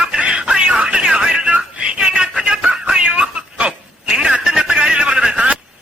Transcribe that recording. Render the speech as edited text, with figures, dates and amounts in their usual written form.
അയ്യോ, ഞാൻ വരുന്നു. എന്റെ അച്ഛൻ ചത്തു. അയ്യോ. ഓ, നിന്റെ അച്ഛൻ ചത്ത കാര്യമല്ല പറഞ്ഞത്.